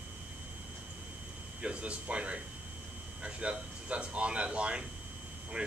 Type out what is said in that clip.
Because this point right, actually that since that's on that line, I'm going to